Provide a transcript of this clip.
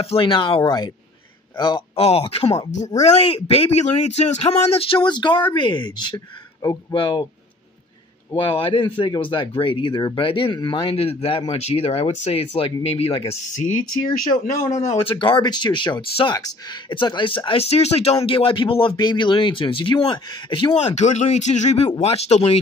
Definitely not alright. Oh, come on. Really? Baby Looney Tunes? Come on, that show was garbage. Oh, well, I didn't think it was that great either, but I didn't mind it that much either. I would say it's like maybe like a C tier show. No, no, no. It's a garbage tier show. It sucks. It sucks. I seriously don't get why people love Baby Looney Tunes. If you want a good Looney Tunes reboot, watch the Looney